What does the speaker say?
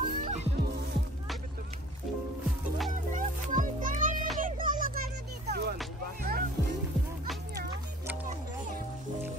Lagay mo dito, lagay mo dito.